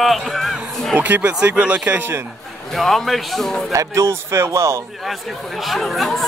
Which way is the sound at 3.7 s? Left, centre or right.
Right.